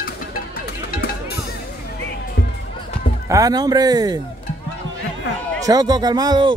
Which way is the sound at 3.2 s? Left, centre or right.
Centre.